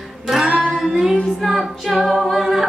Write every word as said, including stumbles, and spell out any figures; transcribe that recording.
My name's not Joe and I.